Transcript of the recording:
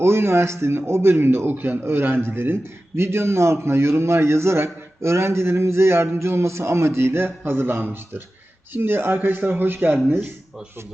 O üniversitenin o bölümünde okuyan öğrencilerin videonun altına yorumlar yazarak öğrencilerimize yardımcı olması amacıyla hazırlanmıştır. Şimdi arkadaşlar hoş geldiniz. Hoş bulduk.